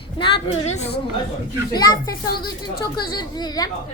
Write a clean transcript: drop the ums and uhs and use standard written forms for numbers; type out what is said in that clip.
Ne yapıyoruz? Biraz ses olduğu için çok özür dilerim.